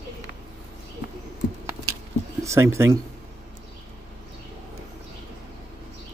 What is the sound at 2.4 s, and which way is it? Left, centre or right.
Speech, centre.